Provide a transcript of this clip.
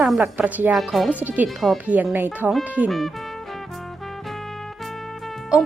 ตามหลักปรัชญาของเศรษฐกิจพอเพียงในท้องถิ่น องค์